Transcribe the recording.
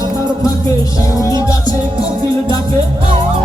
পাতার ফাঁকে শিউলি গাছে কোকিল ডাকে।